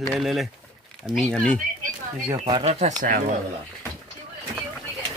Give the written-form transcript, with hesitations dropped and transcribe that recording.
လဲလဲလဲ အမံၤ အမံၤ ယပာ်ထီၣ်တၢ်စးဝဲ.